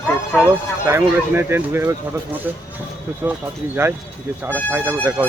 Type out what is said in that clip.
তো চলো, টাইমও বেশি নেই, ট্রেন ঢুকে যাবে 6টার সময়তে। তো চলো তাড়াতাড়ি যাই, গিয়ে চাটা খাই, তারপর দেখা হচ্ছে।